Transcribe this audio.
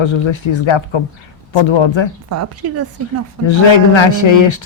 Ze ślizgawką w podłodze. Verabschiedet sich noch von Żegna się jeszcze.